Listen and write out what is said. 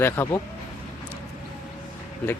দেখাবো।